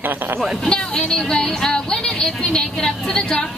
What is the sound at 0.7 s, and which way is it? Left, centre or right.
Speech, centre.